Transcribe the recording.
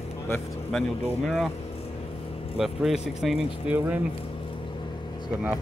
Left manual door mirror, left rear 16-inch steel rim. It's got an